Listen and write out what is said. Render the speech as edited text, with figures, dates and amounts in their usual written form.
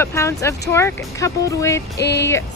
Pounds of torque coupled with a